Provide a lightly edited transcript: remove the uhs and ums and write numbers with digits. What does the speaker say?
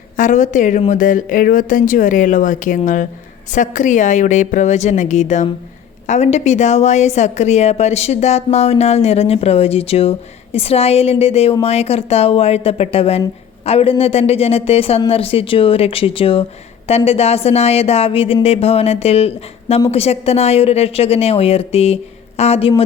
67 മുതൽ 75 വരെയുള്ള വാക്യങ്ങൾ. സഖറിയായുടെ പ്രവചനഗീതം. അവന്റെ പിതാവായ സഖറിയ പരിശുദ്ധാത്മാവിനാൽ നിറഞ്ഞു പ്രവചിച്ചു. ഇസ്രായേലിന്റെ ദൈവമായ കർത്താവ് വാഴ്ത്തപ്പെട്ടവൻ. അവിടുന്ന് തന്റെ ജനത്തെ സന്ദർശിച്ചു രക്ഷിച്ചു. തന്റെ ദാസനായ ദാവീദിന്റെ ഭവനത്തിൽ നമുക്ക് ശക്തനായ ഒരു രക്ഷകനെ ഉയർത്തി. ആദ്യം.